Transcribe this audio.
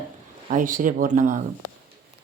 ഐശ്വര്യപൂർണമാകും.